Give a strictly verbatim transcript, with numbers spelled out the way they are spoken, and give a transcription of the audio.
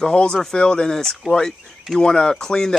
The holes are filled, and it's quite, you wanna clean the